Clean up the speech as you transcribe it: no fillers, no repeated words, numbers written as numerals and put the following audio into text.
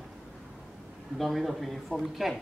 Denominator 24, we can.